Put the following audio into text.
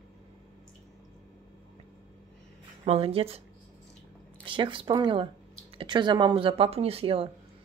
Молодец. Всех вспомнила. А что за маму, за папу не съела?